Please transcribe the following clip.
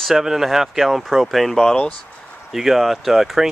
7.5 gallon propane bottles. You got crank.